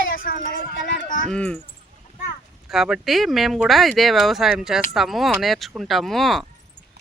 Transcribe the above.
కాబట్టి మేము కూడా ఇదే వ్యవసాయం చేస్తాము, నేర్చుకుంటాము.